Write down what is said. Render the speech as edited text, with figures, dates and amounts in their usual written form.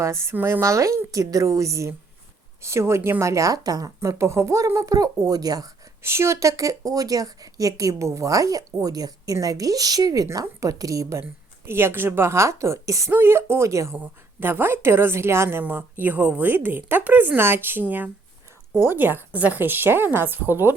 Вас, ми маленькі друзі. Сьогодні, малята, ми поговоримо про одяг. Що таке одяг, який буває одяг і навіщо він нам потрібен? Як же багато існує одягу. Давайте розглянемо його види та призначення. Одяг захищає нас в холодну.